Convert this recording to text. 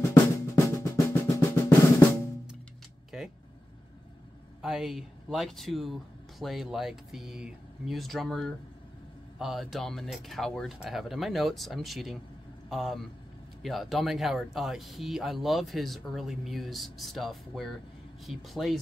Okay. I like to play like the Muse drummer, Dominic Howard. I have it in my notes. I'm cheating. Yeah, Dominic Howard. I love his early Muse stuff where he plays